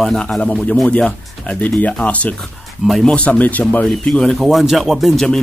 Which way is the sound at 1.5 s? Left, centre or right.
Left.